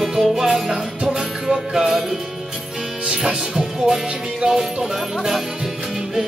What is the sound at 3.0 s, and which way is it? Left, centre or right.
Speech, right.